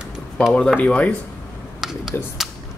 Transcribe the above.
Power the device. Just.